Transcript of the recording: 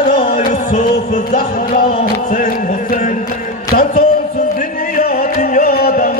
Yusuf, Zahra, Hüseyin, Hüseyin. Sen sonsuz dünya, dünyada.